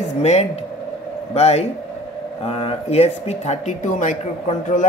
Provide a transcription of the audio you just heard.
Is made by ESP32 microcontroller.